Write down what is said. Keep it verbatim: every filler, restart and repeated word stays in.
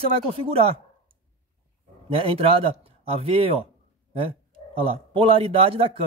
Você vai configurar, né? A entrada A V, ó, né? Olha lá, polaridade da câmera.